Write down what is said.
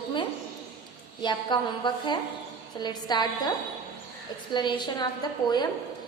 में। ये आपका होमवर्क है। So let's start the explanation of the poem.